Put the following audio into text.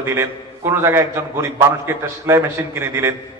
দিলেন, কোন জায়গায় একজন গরিব মানুষকে একটা সেলাই মেশিন কিনে দিলেন।